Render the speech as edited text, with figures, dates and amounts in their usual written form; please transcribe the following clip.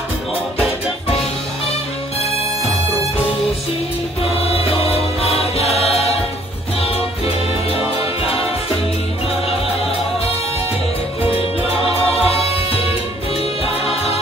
No te defina. A propósito, Don Arias, al pueblo ta stima. E pueblo.